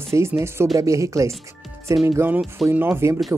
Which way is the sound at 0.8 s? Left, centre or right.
Right.